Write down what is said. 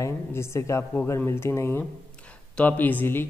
जिससे कि आपको अगर मिलती नहीं है तो आप इजीली।